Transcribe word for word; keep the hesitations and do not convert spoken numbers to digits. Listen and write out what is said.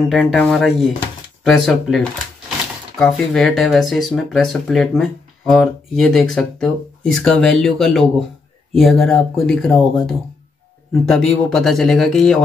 Content है हमारा ये प्रेशर प्लेट, काफ़ी वेट है वैसे इसमें प्रेशर प्लेट में। और ये देख सकते हो इसका वैल्यू का लोगो, ये अगर आपको दिख रहा होगा तो तभी वो पता चलेगा कि ये।